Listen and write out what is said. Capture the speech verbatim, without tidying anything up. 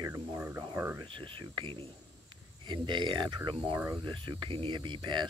Here tomorrow to harvest the zucchini. And day after tomorrow, the zucchini will be past.